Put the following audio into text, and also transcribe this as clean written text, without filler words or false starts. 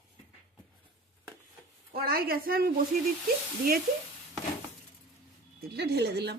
কড়াই গ্যাসে আমি বসিয়ে দিচ্ছি, দিয়েছি, তেলটা ঢেলে দিলাম।